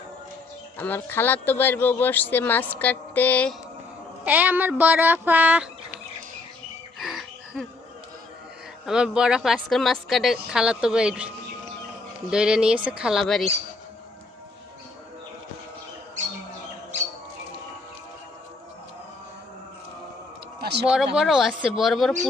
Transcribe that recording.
আমার খালাতো ভাইয়ের বউ বসছে মাছ কাটতে। এ আমার বড় আপা, আমার বড় আপা আজকে মাছ কাটে, খালাতো ভাই ধরে নিয়েছে খালা বাড়ি। বড় বড় আছে, বড় বড়।